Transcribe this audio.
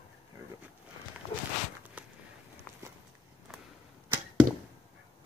Here we go.